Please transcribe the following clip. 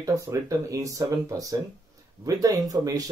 Of return is 7%. With the information.